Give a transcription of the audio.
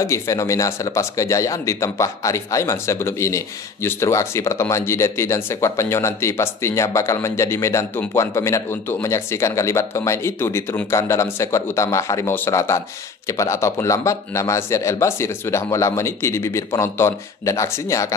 Lagi fenomena selepas kejayaan ditempah Arif Aiman sebelum ini. Justru aksi pertemuan JDT dan skuad Penyu nanti pastinya bakal menjadi medan tumpuan peminat untuk menyaksikan kalibat pemain itu diturunkan dalam skuad utama Harimau Selatan. Cepat ataupun lambat, nama Ziyad El Basir sudah mula meniti di bibir penonton dan aksinya akan